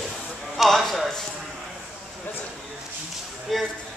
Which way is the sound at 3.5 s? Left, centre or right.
Centre.